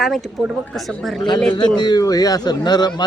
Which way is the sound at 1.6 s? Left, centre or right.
Left.